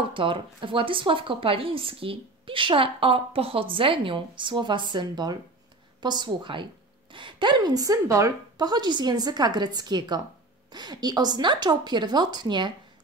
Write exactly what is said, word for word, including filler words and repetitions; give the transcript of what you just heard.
Autor Władysław Kopaliński pisze o pochodzeniu słowa symbol. Posłuchaj. Termin symbol pochodzi z języka greckiego i oznaczał pierwotnie